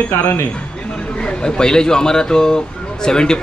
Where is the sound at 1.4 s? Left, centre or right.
Centre.